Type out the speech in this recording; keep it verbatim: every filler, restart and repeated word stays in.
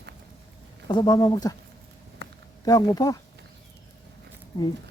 가서 맘마 먹자. 배 안 고파? 응.